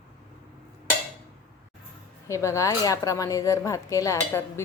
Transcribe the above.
हे बघा, याप्रमाणे जर भात केला तर.